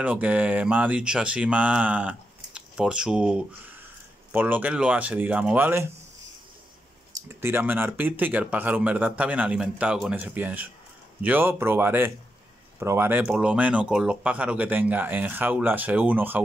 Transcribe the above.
Lo que me ha dicho así más por lo que él lo hace, digamos, ¿vale? Tira menos alpiste y que el pájaro en verdad está bien alimentado con ese pienso. Yo probaré por lo menos con los pájaros que tenga en jaula C1, jaula.